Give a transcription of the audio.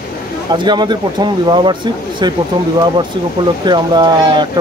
আজকে আমাদের প্রথম বিবাহবার্ষিক। সেই প্রথম বিবাহবার্ষিক উপলক্ষে আমরা একটা